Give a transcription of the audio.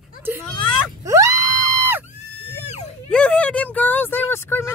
Mama? Ah! You hear them girls? They were screaming.